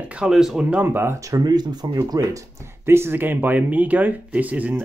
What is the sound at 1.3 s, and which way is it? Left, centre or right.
Speech, right.